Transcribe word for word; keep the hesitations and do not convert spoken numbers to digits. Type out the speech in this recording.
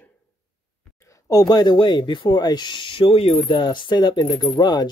Oh, by the way, before I show you the setup in the garage,